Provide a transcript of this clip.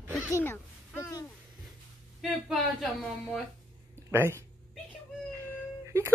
Vecino. Vecino. ¿Qué pasa, mamá? Bye.